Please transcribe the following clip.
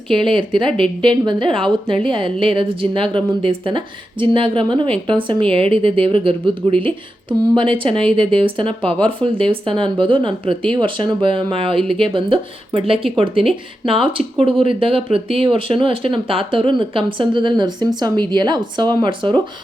ಕೇಳೇ ಇರ್ತೀರ. Dead end ಬಂದರೆ ರಾವುತ್ನಹಳ್ಳಿ, ಅಲ್ಲೇ ಇರೋದು ಜಿನ್ನಾಗ್ರಮ್ಮನ ದೇವಸ್ಥಾನ. ಜಿನ್ನಾಗ್ರಮ್ಮನ ವೆಂಕಟರಮಣ ಸ್ವಾಮಿ ಎರಡಿದೆ ದೇವ್ರ ಗರ್ಭದ ಗುಡಿಲಿ. ತುಂಬಾ ಚೆನ್ನಾಗಿದೆ ದೇವಸ್ಥಾನ, ಪವರ್ಫುಲ್ ದೇವಸ್ಥಾನ ಅನ್ಬೋದು. ನಾನು ಪ್ರತಿ ವರ್ಷವೂ ಇಲ್ಲಿಗೆ ಬಂದು ಮಡ್ಲಕ್ಕಿ ಕೊಡ್ತೀನಿ. ನಾವು ಚಿಕ್ಕ ಹುಡುಗರಿದ್ದಾಗ ಪ್ರತಿ ವರ್ಷವೂ ಅಷ್ಟೇ ನಮ್ಮ ತಾತವರು ಕಮ್ಮಸಂದ್ರದಲ್ಲಿ ನರಸಿಂಹಸ್ವಾಮಿ ಇದೆಯಲ್ಲ, ಉತ್ಸವ ಮಾಡಿಸೋರು.